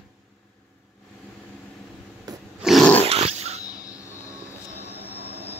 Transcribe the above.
(no speech)